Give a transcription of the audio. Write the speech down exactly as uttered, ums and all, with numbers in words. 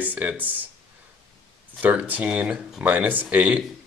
It's thirteen minus eight.